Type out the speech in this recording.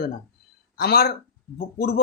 না। আমার পূর্ব।